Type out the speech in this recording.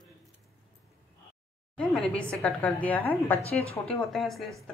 मैंने बीच से कट कर दिया है। बच्चे छोटे होते हैं इसलिए इस तरह।